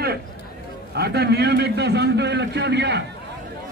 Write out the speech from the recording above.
आता नियम एकदा सांगतोय, लक्षात घ्या.